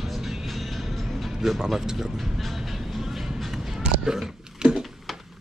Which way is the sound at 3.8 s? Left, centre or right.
Centre.